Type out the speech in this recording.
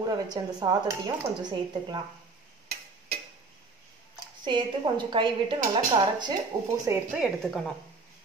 ஊற வச்ச அந்த சாதத்தையும் கொஞ்சம் சேர்த்துக்கலாம். சேர்த்து கொஞ்சம் கை விட்டு நல்லா கரைச்சி உப்பு சேர்த்து எடுத்துக்கணும்.